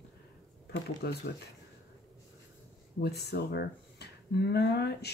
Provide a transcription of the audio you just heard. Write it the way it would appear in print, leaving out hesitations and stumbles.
Purple goes with silver. Not